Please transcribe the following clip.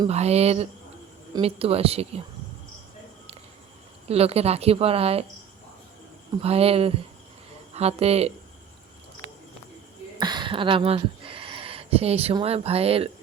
ভাইয়ের মৃত্যুবার্ষিকী। লোকে রাখি পরায় ভাইয়ের হাতে, আর আমার সেই সময় ভাইয়ের।